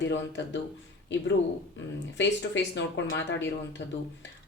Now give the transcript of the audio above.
ಇರುವಂಥದ್ದು, ಇಬ್ಬರು face to face ನೋಡ್ಕೊಂಡು ಮಾತಾಡಿರುವಂಥದ್ದು.